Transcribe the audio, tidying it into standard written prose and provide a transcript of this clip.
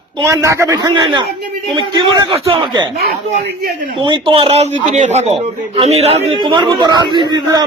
তোমার নাক আমি ঠাঙ্গাই না। তুমি কি মনে করছো আমাকে? তুমি তোমার রাজনীতি নিয়ে থাকো, আমি রাজনীতি তোমার মতো রাজনীতি।